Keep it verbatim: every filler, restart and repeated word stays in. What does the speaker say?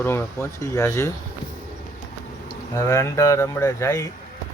રૂમે પહોંચી ગયા છીએ. હવે અંદર હમણાં જઈ.